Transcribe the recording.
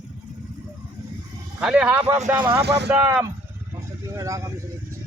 খালি half half দাম, half half দাম। রাখ, আমি।